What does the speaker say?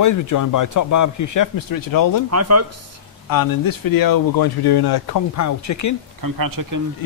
We're joined by top barbecue chef, Mr. Richard Holden. Hi, folks. And in this video, we're going to be doing a Kung Pao chicken. Kung Pao chicken.